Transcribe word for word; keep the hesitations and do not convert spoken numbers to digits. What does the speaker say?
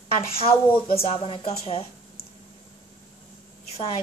And how old was I when I got her? Five.